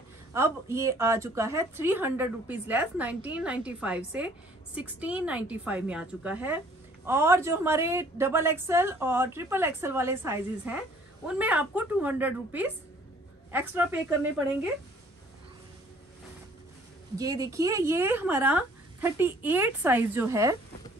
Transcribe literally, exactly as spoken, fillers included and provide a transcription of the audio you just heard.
अब ये आ चुका है three hundred rupees less, nineteen ninety five से sixteen ninety five में आ चुका है। और जो हमारे डबल एक्सएल और ट्रिपल एक्सएल वाले साइजेस हैं उनमें आपको two hundred rupees extra pay करने पड़ेंगे। ये देखिए, ये हमारा thirty eight size जो है।